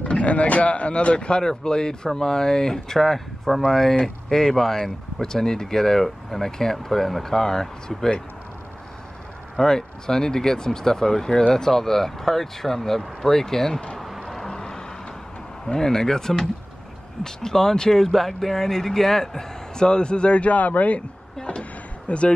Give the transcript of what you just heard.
And I got another cutter blade for my track, for my haybine, which I need to get out, and I can't put it in the car, it's too big. All right, so I need to get some stuff out here. That's all the parts from the break-in. All right, and I got some lawn chairs back there I need to get. So this is our job, right? Yeah. This is our